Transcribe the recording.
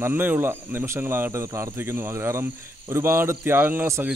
നന്മയുള്ള നിമിഷങ്ങളാകട്ടെ എന്ന് പ്രാർത്ഥിക്കുന്നു. കാരണം ഒരുപാട് ത്യാഗങ്ങൾ സഹിച്ച്.